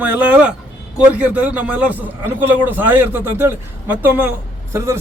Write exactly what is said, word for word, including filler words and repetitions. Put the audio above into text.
ಎಲ್ಲರ ಕೋರಿಕೆ ಇರ್ತದೆ, ನಮ್ಮ ಎಲ್ಲರ ಸ- ಅನುಕೂಲ ಕೂಡ ಸಹಾಯ ಇರ್ತದೆ ಅಂತೇಳಿ ಮತ್ತೊಮ್ಮೆ ಶ್ರೀಧರ್.